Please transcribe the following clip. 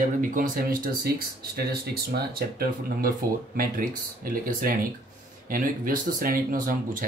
આપણે BCom semester 6 સ્ટેટિસ્ટિક્સમાં chapter number 4 matrix એટલે કે શ્રેણિક, એનો એક વ્યસ્ત શ્રેણિકનો સમ પૂછાય.